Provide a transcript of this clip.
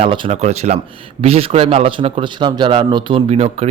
আলোচনা করেছিলাম। বিশেষ করে আমি আলোচনা করেছিলাম যারা নতুন বিনিয়োগকারী।